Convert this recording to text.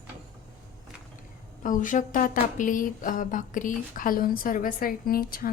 पाहू शकता आता आपली भाकरी खालून सर्व साईडनी छान.